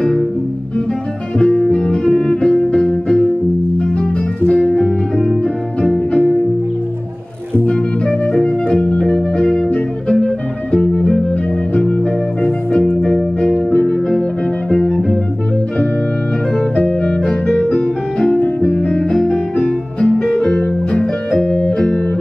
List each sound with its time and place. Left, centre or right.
1.4 s music: centre
4.5 s music: left
7.6 s music: centre
12.4 s organ: centre
13.7 s music: centre
16.5 s music: centre
18.4 s piano: left
18.9 s music: centre